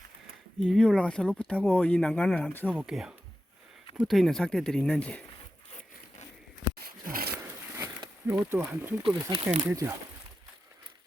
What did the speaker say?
이 위에 올라가서 로프 타고 이 난간을 한번 서볼게요. 붙어있는 삭대들이 있는지. 자, 이것도 한 중급의 삭대는 되죠.